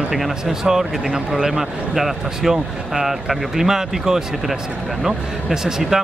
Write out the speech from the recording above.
No tengan ascensor, que tengan problemas de adaptación al cambio climático, etcétera, etcétera, ¿no? Necesitamos.